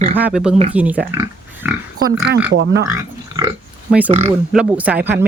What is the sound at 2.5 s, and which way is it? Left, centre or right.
Speech, right.